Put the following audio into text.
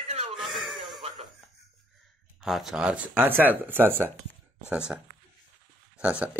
Sir sir sir sir sir sir sir.